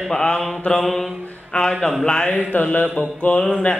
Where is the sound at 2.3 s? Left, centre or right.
Left.